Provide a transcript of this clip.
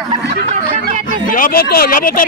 Ya botó, ya botó.